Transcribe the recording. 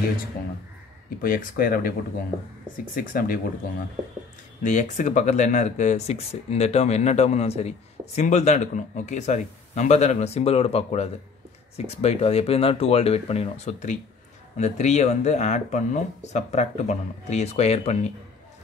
வச்சுக்கோங்க. இப்போ X square அப்படியே போட்டுக்கோங்க, 6 6 அப்படியே போட்டுக்கோங்க. இந்த எக்ஸுக்கு பக்கத்தில் என்ன இருக்குது? 6. இந்த டேர்ம் என்ன டேர்ம் இருந்தாலும் சரி, சிம்பிள் தான் எடுக்கணும். Okay, sorry, number தான் எடுக்கணும், சிம்பிளோட பார்க்கக்கூடாது. 6 by 2, அது எப்படி இருந்தாலும் 2 ஆல் டிவைட் பண்ணிடணும். ஸோ 3, அந்த 3யை வந்து ஆட் பண்ணணும், சப்ராக்ட் பண்ணணும், 3யை ஸ்கொயர் பண்ணி.